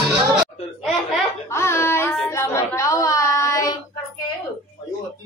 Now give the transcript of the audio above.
Hai, selamat gawai.